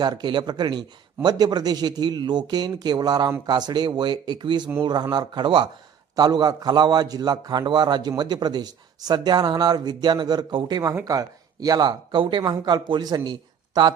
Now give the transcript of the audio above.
केल्याप्रकरणी मध्य प्रदेश येथील लोकेन केवलाराम कासडे, वय 21, मूळ राहणार खडवा, तालुका खलावा, जिल्हा खांडवा, राज्य मध्य प्रदेश, सध्या राहणार विद्यानगर, कवठे महांकाळ याला कवठे महांकाळ पोलिसांनी.